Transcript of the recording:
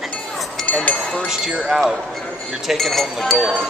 And the first year out, you're taking home the gold.